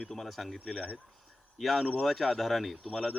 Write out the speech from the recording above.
मी तुम्हाला सांगितलेले आहेत. या अनुभवाच्या आधाराने तुम्हाला जर